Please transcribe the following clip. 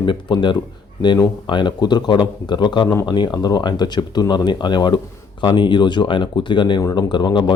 మెప్పు పొందారు. నేను ఆయన కూతురు కావడం గర్వకారణం అని అందరూ ఆయనతో చెబుతున్నారని అనేవాడు. కానీ ఈరోజు ఆయన కూతురిగా నేను ఉండడం గర్వంగా.